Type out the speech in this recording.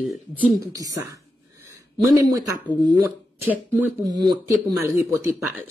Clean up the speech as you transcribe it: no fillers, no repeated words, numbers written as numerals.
Di m poukisa. Mwen menm mwen t ap wont tèt mwen pou m monte pou m al repòte paj.